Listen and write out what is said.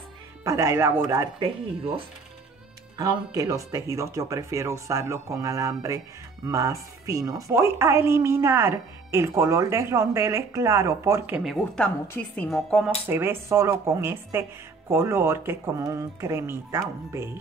Para elaborar tejidos, aunque los tejidos yo prefiero usarlos con alambre más finos. Voy a eliminar el color de rondeles claro porque me gusta muchísimo cómo se ve solo con este color, que es como un cremita, un beige.